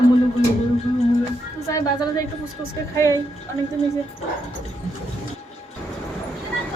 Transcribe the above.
তো যাই বাজারে যাই, একটু ফুচকা খাই, অনেকদিন হয়েছে।